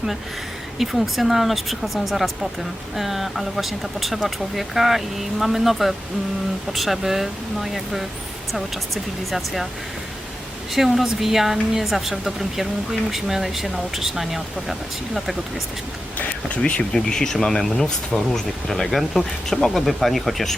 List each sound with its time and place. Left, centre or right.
0.8 s speech: centre
9.3 s speech: centre
10.8 s speech: centre
16.1 s a sound: left
16.9 s speech: centre